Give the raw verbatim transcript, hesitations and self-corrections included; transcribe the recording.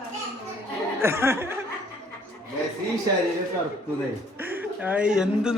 Messi ശരീരം കറുക്കുന്നേ. എന്ത്?